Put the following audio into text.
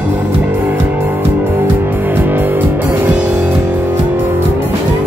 (no speech)